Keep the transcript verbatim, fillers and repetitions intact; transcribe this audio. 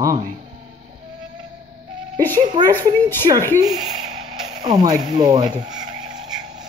Is she breastfeeding Chucky? Oh my lord.